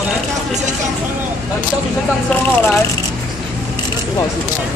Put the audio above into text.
来，家属先上车了。来，家属先上车后来。不好意思。